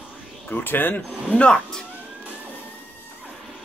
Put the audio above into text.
Guten Nacht!